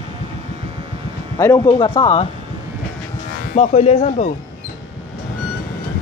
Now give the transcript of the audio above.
ហើយនងពូកាត់សក់ហ៎មកអង្គុយលេងសិនពូ។